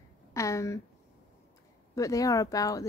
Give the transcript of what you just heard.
But they are about.